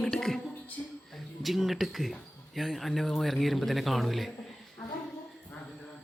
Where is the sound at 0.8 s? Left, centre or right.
Left.